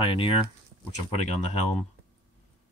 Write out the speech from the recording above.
Pioneer, which I'm putting on the helm.